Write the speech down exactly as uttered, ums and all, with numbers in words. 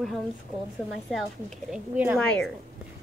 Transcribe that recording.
We're homeschooled, so myself, I'm kidding. We're not Liar. homeschooled.